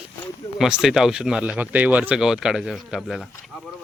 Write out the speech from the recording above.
मस्त इथं औषध मारलं, फक्त हे वरचं गवत काढायचं आहे फक्त आपल्याला.